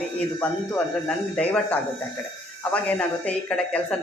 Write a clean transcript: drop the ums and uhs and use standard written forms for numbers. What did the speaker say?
ಇದು ಬಂತು ಅಂದರೆ ನನಗೆ ಡೈವರ್ಟ್ ಆಗುತ್ತೆ ಆ ಕಡೆ. ಅವಾಗ ಏನಾಗುತ್ತೆ, ಈ ಕಡೆ ಕೆಲಸ.